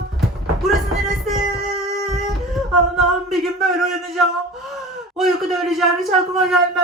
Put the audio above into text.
Burası neresi? Allah'ım, bir gün böyle uyanacağım. Uykuda öleceğim hiç aklıma gelmez.